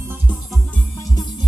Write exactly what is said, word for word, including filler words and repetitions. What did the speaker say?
บักขอบักนำไปนำเด